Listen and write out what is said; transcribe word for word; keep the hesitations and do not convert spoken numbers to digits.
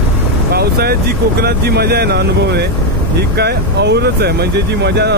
पावसाळ्यात जी कोकणात जी मजा आहे ना अनुभवणे, ही काय औरच आहे. म्हणजे जी मजा.